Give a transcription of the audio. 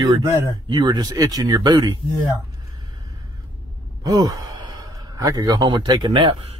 You were better. You were just itching your booty. Yeah. Oh, I could go home and take a nap.